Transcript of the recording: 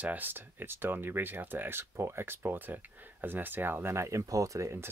It's done. You basically have to export it as an STL. Then I imported it into